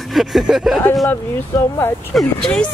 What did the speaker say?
I love you so much.